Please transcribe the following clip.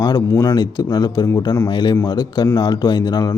மாடு மூணா நீத்து நல்ல பெருங்கூட்டான மயிலை மாடு. கண் 4 to 5 நாள்.